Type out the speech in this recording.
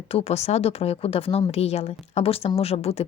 Ту посаду, про яку давно мріяли. Або ж це може бути